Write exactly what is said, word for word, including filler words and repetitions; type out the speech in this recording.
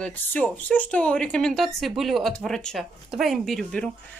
Все, все, что рекомендации были от врача. Давай имбирь уберу.